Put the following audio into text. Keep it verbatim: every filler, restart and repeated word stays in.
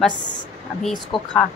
बस अभी इसको खा।